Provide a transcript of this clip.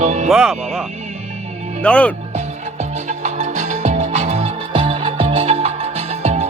বাহ বাবা, দারুণ।